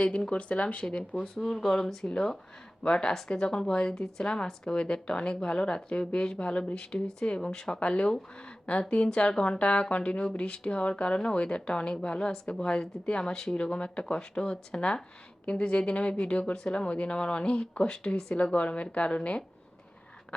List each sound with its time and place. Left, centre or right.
0.3 s speech: left
1.4 s speech: centre